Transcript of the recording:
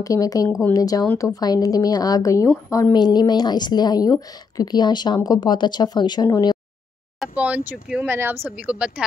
कि मैं कहीं घूमने जाऊँ, तो फाइनली मैं यहाँ आ गई हूँ। और मेनली मैं यहाँ इसलिए आई हूँ क्योंकि यहाँ शाम को बहुत अच्छा फंक्शन होने पहुँच चुकी हूँ। मैंने आप सभी को बताया।